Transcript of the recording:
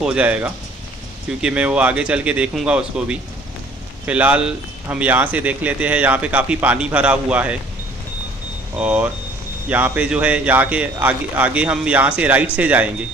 हो जाएगा, क्योंकि मैं वो आगे चल के देखूँगा उसको भी। फ़िलहाल हम यहाँ से देख लेते हैं, यहाँ पे काफ़ी पानी भरा हुआ है और यहाँ पे जो है यहाँ के आगे हम यहाँ से राइट से जाएंगे।